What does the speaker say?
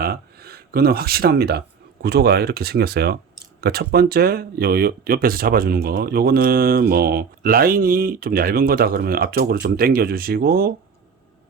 그거는 확실합니다. 구조가 이렇게 생겼어요. 그러니까 첫 번째 옆에서 잡아주는 거, 요거는 뭐 라인이 좀 얇은 거다 그러면 앞쪽으로 좀 당겨 주시고.